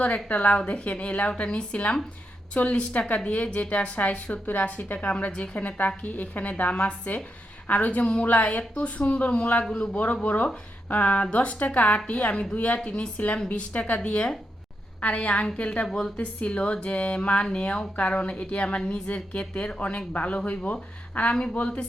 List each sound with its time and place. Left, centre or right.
0.0 s a woman's voice: left